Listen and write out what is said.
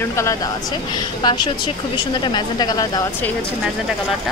Colour দেওয়া আছে। পাশে হচ্ছে খুবই সুন্দর একটা ম্যাজেন্টা কালার দেওয়া আছে। এই হচ্ছে ম্যাজেন্টা কালারটা।